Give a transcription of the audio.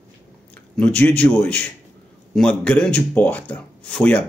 No dia de hoje, uma grande porta foi aberta.